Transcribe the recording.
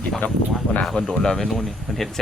กินกับหัวหน้าเพิ่นโดนแล้วเมนูนี้เพิ่นเฮ็ดแ